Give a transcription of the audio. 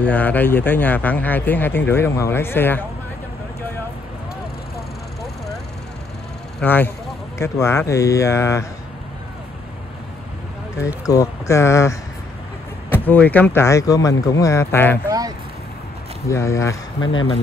Đây về tới nhà khoảng 2 tiếng, 2 tiếng rưỡi đồng hồ lái xe. Rồi, kết quả thì cái cuộc vui cắm trại của mình cũng tàn. Giờ mấy anh em mình.